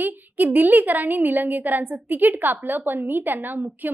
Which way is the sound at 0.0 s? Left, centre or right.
Right.